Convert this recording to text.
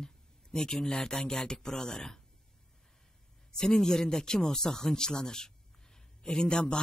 Ne günlerden geldik buralara. Senin yerinde kim olsa hınçlanır. Evinden.